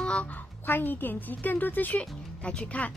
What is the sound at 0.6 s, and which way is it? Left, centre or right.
Speech, left.